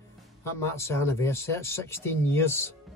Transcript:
That marks the anniversary, that's 16 years.